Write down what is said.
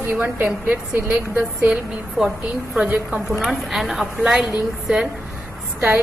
Given template, select the cell B14 project components and apply link cell style.